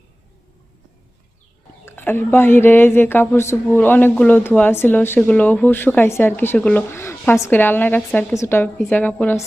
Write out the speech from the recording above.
আর বাহিরে যে কাপড় চোপড় অনেকগুলো ধোয়া ছিল, সেগুলো শুকাইছে আর কি, সেগুলো ফাঁস করে আলনায় রাখছে, আর কিছুটা ভিজা কাপড় আছে।